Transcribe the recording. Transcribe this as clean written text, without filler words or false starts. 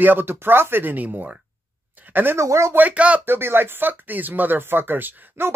Able to profit anymore. And then the world wake up. They'll be like, fuck these motherfuckers. Nobody.